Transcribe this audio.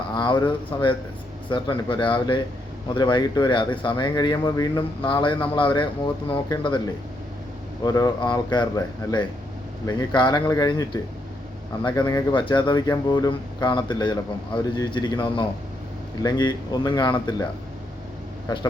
ആ ഒരു സമയത്ത് സെർട്ടൺ ഇപ്പോൾ രാവിലെ മുതൽ വൈകിട്ട് വരെ അത് സമയം കഴിയുമ്പോൾ വീണ്ടും നാളെ നമ്മൾ അവരെ മുഖത്ത് നോക്കേണ്ടതല്ലേ ഓരോ ആൾക്കാരുടെ, അല്ലേ? അല്ലെങ്കിൽ കാലങ്ങൾ കഴിഞ്ഞിട്ട് അന്നൊക്കെ നിങ്ങൾക്ക് പശ്ചാത്തപിക്കാൻ പോലും കാണത്തില്ല. ചിലപ്പം അവർ ജീവിച്ചിരിക്കണമെന്നോ ഇല്ലെങ്കിൽ ഒന്നും കാണത്തില്ല.